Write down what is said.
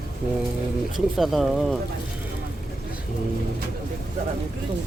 엄청 싸다.